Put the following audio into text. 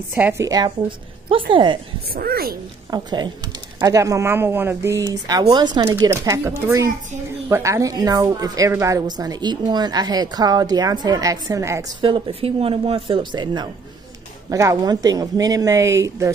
Taffy apples. What's that? Slime. Okay. I got my mama one of these. I was going to get a pack of 3, but I didn't know if everybody was going to eat one. I had called Deontay and asked him to ask Philip if he wanted one. Philip said no. I got one thing of Minute Maid, the